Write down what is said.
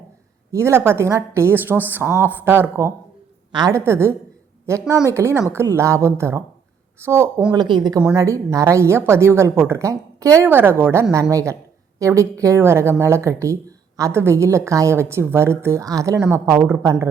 இதில் பார்த்திங்கன்னா டேஸ்ட்டும் சாஃப்டாக இருக்கும். அடுத்தது எக்கனாமிக்கலி நமக்கு லாபம் தரும். ஸோ உங்களுக்கு இதுக்கு முன்னாடி நிறைய பதிவுகள் போட்டிருக்கேன். கேழ்வரகோட நன்மைகள் எப்படி, கேழ்வரகை மேலே கட்டி அதை வெயிலில் காய வச்சு வறுத்து அதில் நம்ம பவுட்ரு பண்ணுறது.